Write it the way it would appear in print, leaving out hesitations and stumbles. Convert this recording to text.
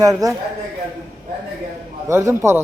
Nerede? Ben de geldim. Ben de geldim. Verdim.